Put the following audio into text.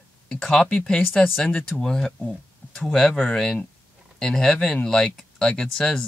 Copy paste that, send it to whoever in heaven, like it says.